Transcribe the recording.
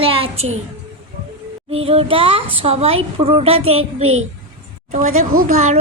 আছে। ভিডিওটা সবাই পুরোটা দেখবে, তোমাদের খুব ভালো।